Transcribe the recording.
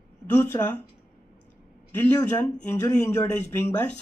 दूसरा, delusion, injury injured is being by।